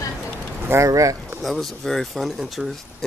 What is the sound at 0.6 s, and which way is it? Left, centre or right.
Speech, right.